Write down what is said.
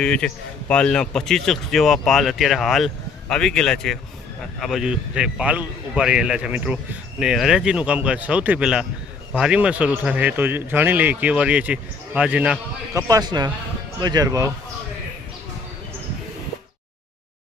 રહ્યું છે. પાલના 25 જેવા પાલ અત્યારે હાલ આવી ગયેલા છે. આ બાજુ જે પાલ ઊભા રહેલા છે મિત્રો, ને હરાજીનું કામકાજ સૌથી પહેલાં ભારીમાં શરૂ થશે. તો જાણી લઈએ કેવા રહીએ છે આજના કપાસના બજાર ભાવ.